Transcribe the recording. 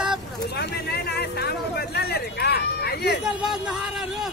सुबह में नहीं नहाए, शाम को बदला ले रहे का? आइए। साल बाद नहा रहा।